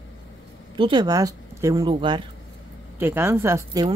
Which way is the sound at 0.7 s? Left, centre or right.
Centre.